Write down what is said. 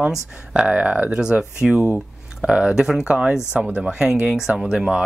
There's a few different kinds. Some of them are hanging, some of them are